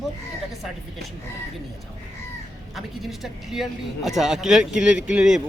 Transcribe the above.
এটাকে সার্টিফিকেশন বোর্ডের দিকে নিয়ে যাওয়া। আমি কি জিনিসটা ক্লিয়ারলি? আচ্ছা, ক্লিয়ার।